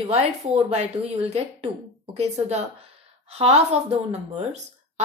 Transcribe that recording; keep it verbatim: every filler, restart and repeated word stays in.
Divide four by two, you will get two. Okay, so the half of those numbers.